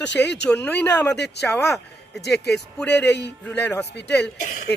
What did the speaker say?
তো সেই জন্যই না আমাদের চাওয়া যে কেশপুরের এই রুরাল হসপিটাল।